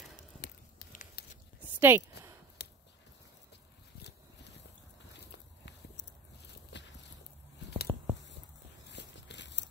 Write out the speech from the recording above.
Stay.